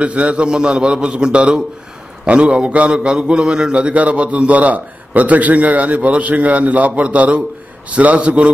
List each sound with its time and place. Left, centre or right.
0.0 s a man's voice: right